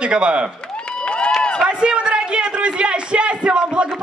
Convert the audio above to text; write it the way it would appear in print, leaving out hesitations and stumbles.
Спасибо, дорогие друзья! Счастья вам, благополучия!